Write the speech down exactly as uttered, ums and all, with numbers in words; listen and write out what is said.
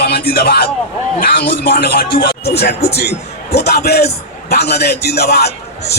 রহমান জিন্দাবাদ। নারায়ণগঞ্জ মহানগর যুব শেষ করছি। খোদা হাফেজ, বাংলাদেশ জিন্দাবাদ।